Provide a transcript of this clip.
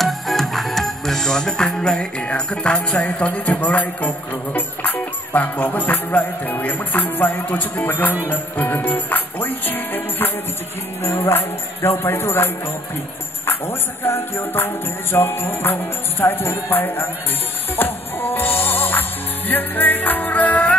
เมื่อก่อนไม่เป็นไรเอะอะก็ตามใจตอนนี้ทำอะไรก็โกรธ ปากบอกไม่เป็นไรแต่เหวียงมันฟืนไฟตัวฉันนึกว่าโดนระเบิดโอ้ย GMK ที่จะกินอะไรเดาไปเท่าไรก็ผิดโอซาก้าเกียวโตเธอชอบตัวโปรสุดท้ายเธอได้ไปอังกฤษโอ้โห ยังไงก็รัก